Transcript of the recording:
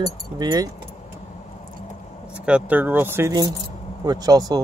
V8. It's got third row seating, which also